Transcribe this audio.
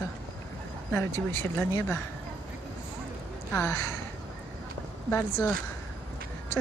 Narodziły się dla nieba. A bardzo